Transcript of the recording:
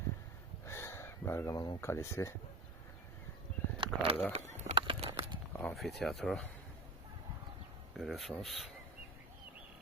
Bergama'nın kalesi yukarıda. Amfiteyatro görüyorsunuz.